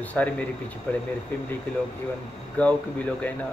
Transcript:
सारे मेरे पीछे पड़े, मेरे फैमिली के लोग, इवन गांव के भी लोग हैं ना।